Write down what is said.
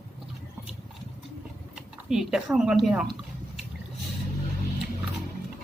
อีกจะคำก่อนพี่น้อง